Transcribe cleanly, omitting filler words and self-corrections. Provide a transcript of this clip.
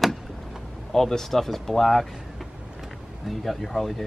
All this stuff is black. And you got your Harley